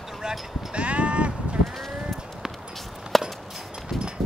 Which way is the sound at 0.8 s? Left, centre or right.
Right.